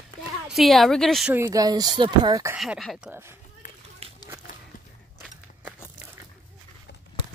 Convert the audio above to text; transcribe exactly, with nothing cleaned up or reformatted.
So yeah, we're gonna show you guys the park at Highcliff.